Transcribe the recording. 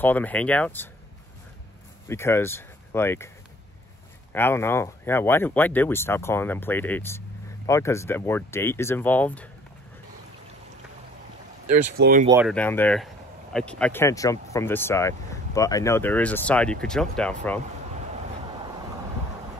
Call them hangouts because, like, I don't know. Yeah, why did we stop calling them play dates? Probably because the word date is involved. There's flowing water down there. I can't jump from this side, but I know there is a side you could jump down from.